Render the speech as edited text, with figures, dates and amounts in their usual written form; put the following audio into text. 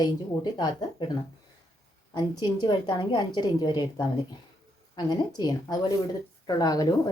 Inch കൂട്ടി താത്ത് ഇടണം. 5 inch കഴുത്താണെങ്കിൽ 5.5 inch വരെ എടുത്താൽ മതി. അങ്ങനെ ചെയ്യണം. അതുപോലെ ഇവിടുത്തുള്ള അകലവും.